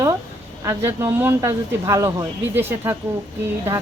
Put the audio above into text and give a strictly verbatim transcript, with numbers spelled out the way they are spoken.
আর যেন মনটা যদি ভালো হয়, বিদেশে থাকুক কি ঢাকা।